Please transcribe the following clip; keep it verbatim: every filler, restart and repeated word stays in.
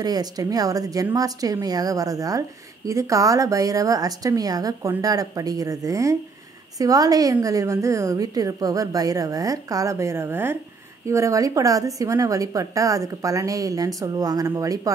அஷ்டமி அவரது ஜென்மாஷ்டமியாக வரதால் இது கால பைரவ அஷ்டமியாக கொண்டாடப்படுகிறது. சிவாலயங்களில் வந்து வீற்றிருப்பவர் பைரவர், கால பைரவர். இவரை வழிபடாது சிவனை வழிபட்டால் அதுக்கு பலனே இல்லைன்னு சொல்லுவாங்க. நம்ம வழிபாடு.